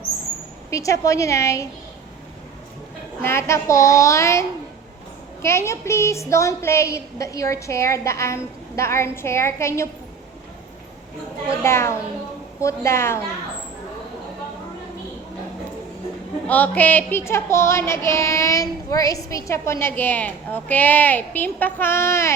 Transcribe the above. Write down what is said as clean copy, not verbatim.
Pichapon yun ay. Natapon. Can you please don't play your chair, the armchair? Can you put down? Put down. Okay, Pichapon again. Where is Pichapon again? Okay, Pimpakan.